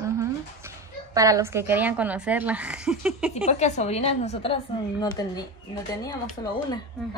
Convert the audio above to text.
Para los que querían conocerla. Sí, porque sobrinas nosotras no teníamos solo una.